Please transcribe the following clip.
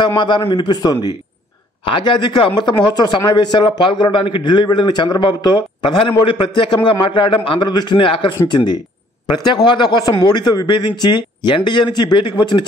సమాధానం వినిపిస్తోంది. ఆజాదీ కా అమృత మహోత్సవ సమావేశాల్లో పాల్గొనడానికి ఢిల్లీ వెళ్లిన చంద్రబాబుతో ప్రధాని మోడీ ప్రత్యేకంగా మాట్లాడడం అందరి దృష్టిని ఆకర్షించింది. ప్రత్యేక హోదా కోసం మోడీతో విభేదించి ఎన్డీఏ నుంచి బయటకు వచ్చిన